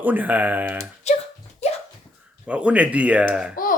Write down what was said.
O ne? Çık. Ya. Va o ne diye? O.